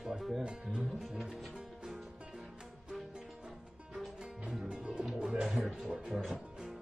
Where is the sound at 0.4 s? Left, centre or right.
Centre.